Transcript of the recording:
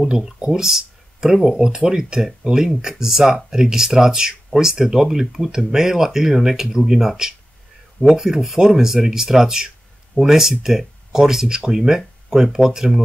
Moodle kurs, prvo otvorite link za registraciju koji ste dobili putem maila ili na neki drugi način. U okviru forme za registraciju unesite korisničko ime koje je potrebno.